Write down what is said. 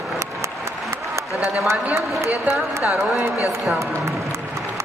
На данный момент это второе место.